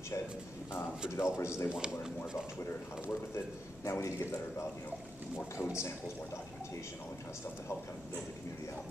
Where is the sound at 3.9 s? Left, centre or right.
Left.